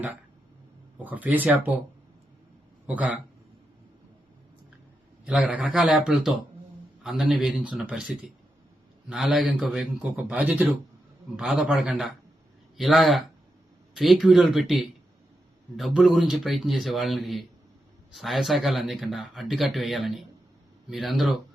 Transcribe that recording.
ఒక face app, ఒక ఇలా రకరకాల యాప్లతో అందరినీ వేధించున్న పరిస్థితి. నాలాగా ఇంకొక బాధితుడు బాధపడకుండా ఇలాగా ఫేక్ వీడియోలు పెట్టి డబ్బుల గురించి ప్రయత్నం చేసే వాళ్ళకి సహాయ సహకారాలు అందించకుండా అడ్డుకట్ట వేయాలని మీరందరూ.